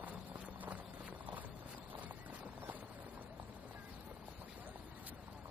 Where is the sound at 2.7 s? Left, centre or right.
Right.